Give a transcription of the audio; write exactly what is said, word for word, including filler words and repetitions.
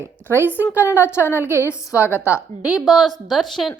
Rising Kannada ಚಾನೆಲ್ಗೆ ಸ್ವಾಗತ. D boss Darshan.